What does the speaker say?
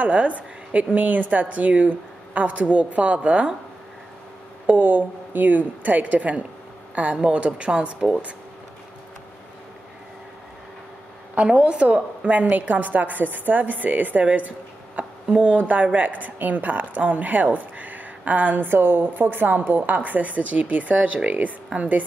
Colors, it means that you have to walk farther or you take different mode of transport. And also, when it comes to access to services, there is a more direct impact on health. And so, for example, access to GP surgeries, and this